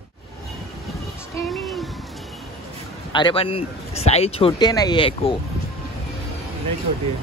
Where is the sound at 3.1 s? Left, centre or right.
Centre.